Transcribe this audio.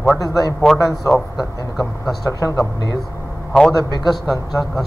What is the importance of in construction companies? How the biggest